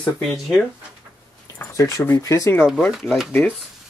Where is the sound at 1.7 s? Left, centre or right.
Left.